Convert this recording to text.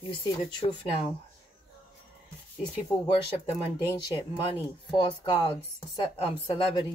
You see the truth now. These people worship the mundane shit, money, false gods, celebrity.